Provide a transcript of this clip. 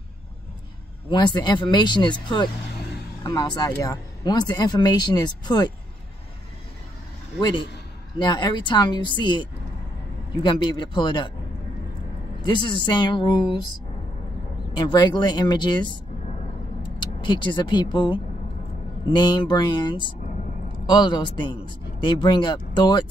Once the information is put, I'm outside, y'all. Once the information is put with it, now every time you see it, you're going to be able to pull it up. This is the same rules in regular images, pictures of people, name brands, all of those things. They bring up thoughts.